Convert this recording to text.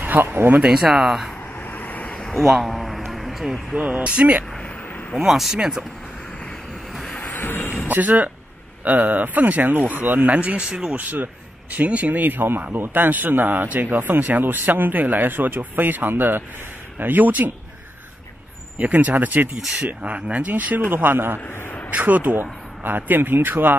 好，我们等一下往这个西面，我们往西面走。其实，奉贤路和南京西路是平行的一条马路，但是呢，这个奉贤路相对来说就非常的幽静，也更加的接地气啊。南京西路的话呢，车多啊，电瓶车啊。